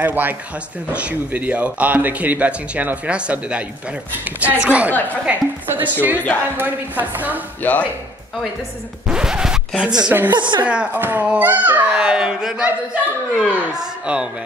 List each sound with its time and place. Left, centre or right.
0.0 s a woman's voice: right
5.7 s a woman's voice: right
6.2 s speech: left
6.6 s speech: right
7.6 s speech: left
9.0 s scratch: centre
9.8 s speech: centre
10.1 s a woman's voice: right